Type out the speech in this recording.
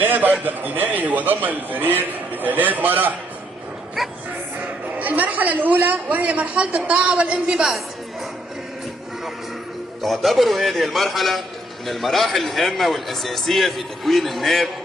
الناب عند اقتنائه وضم الفريق بثلاث مراحل. المرحلة الأولى وهي مرحلة الطاعة والانضباط. تعتبر هذه المرحلة من المراحل الهامة والأساسية في تكوين الناب.